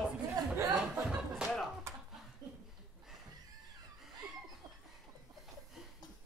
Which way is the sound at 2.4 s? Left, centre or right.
Right.